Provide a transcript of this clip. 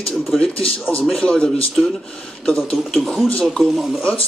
Een project is, als de Mechelaar dat wil steunen, dat dat ook ten goede zal komen aan de